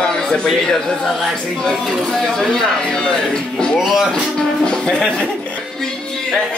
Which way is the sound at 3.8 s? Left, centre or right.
Centre.